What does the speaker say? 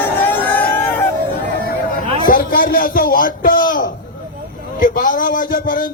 सरकारने असं वाटतं की 12 वाजेपर्यंत.